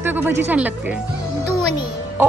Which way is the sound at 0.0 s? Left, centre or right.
Centre.